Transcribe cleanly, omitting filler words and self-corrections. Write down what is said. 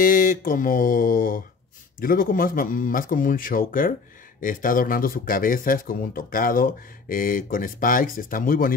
Como, yo lo veo como más como un choker. Está adornando su cabeza, es como un tocado, con spikes, está muy bonito.